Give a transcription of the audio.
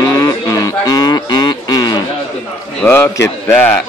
Look at that.